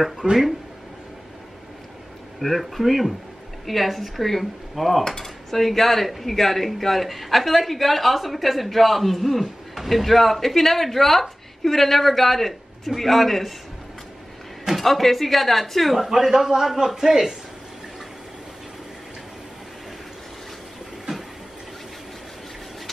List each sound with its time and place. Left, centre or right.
0.2 s speech: centre
2.4 s speech: centre
14.7 s speech: centre
16.0 s a man's voice: centre